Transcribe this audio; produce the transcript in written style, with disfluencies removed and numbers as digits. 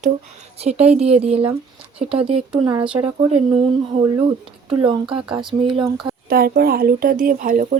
তো সেটাই দিয়ে দিলাম। সেটা দিয়ে একটু নাড়াচাড়া করে নুন, হলুদ, একটু লঙ্কা, কাশ্মীরি লঙ্কা, তারপর আলুটা দিয়ে ভালো করে।